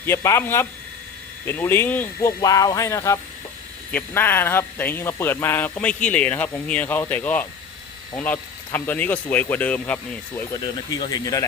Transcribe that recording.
เกียร์ปั๊มครับ เป็น O-ring พวกวาล์วให้นะครับ เก็บหน้านะครับ แต่จริงๆเราเปิดมาก็ไม่ขี้เหร่นะครับ ของเฮียเขาแต่ก็ ของเราทำตัวนี้ก็สวยกว่าเดิมครับนี่สวยกว่าเดิมนะพี่เขาเห็นอยู่แล้วแหละ